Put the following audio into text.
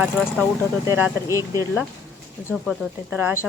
5 वाजता उठत होते, रात्री 1-1:30ला झोपत होते. तर अशा.